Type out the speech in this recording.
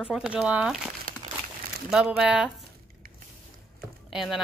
For 4th of July. Bubble bath. And then